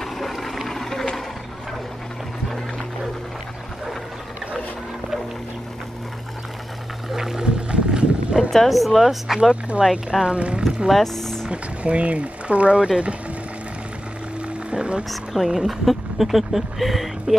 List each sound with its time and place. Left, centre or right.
0.0 s a sound: centre
7.1 s music: centre
7.4 s a sound: right
8.6 s speech: centre
9.4 s speech: right
10.2 s speech: right
10.9 s speech: centre
11.5 s speech: right
14.7 s music: right
15.4 s speech: centre